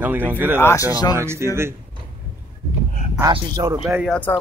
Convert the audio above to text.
Only gonna get it like that on XTV. I should show the baby y'all talking.